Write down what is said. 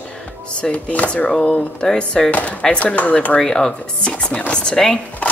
So these are all those. So I just got a delivery of 6 meals today.